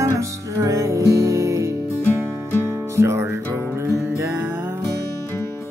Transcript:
Astray started rolling down.